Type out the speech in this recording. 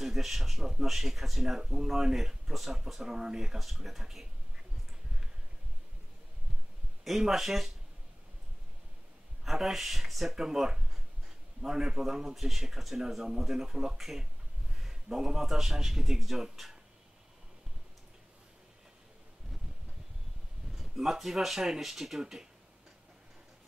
দেশরত্ন শেখ হাসিনার উন্নয়নের প্রচার প্রচারণা নিয়ে কাজ করে থাকে। এই মাসের 28 সেপ্টেম্বর মাননীয় প্রধানমন্ত্রী শেখ হাসিনার জন্মদিন উপলক্ষে বঙ্গমাতা সাংস্কৃতিক জোট মাতৃভাষা ইনস্টিটিউটে।